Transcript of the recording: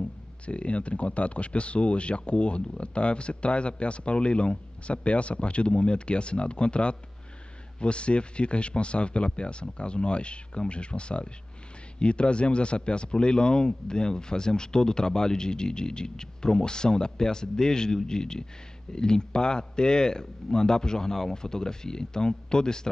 Você entra em contato com as pessoas, de acordo, tá? Você traz a peça para o leilão. Essa peça, a partir do momento que é assinado o contrato, você fica responsável pela peça. No caso, nós ficamos responsáveis. E trazemos essa peça para o leilão, fazemos todo o trabalho de promoção da peça, desde de limpar até mandar para o jornal uma fotografia. Então, todo esse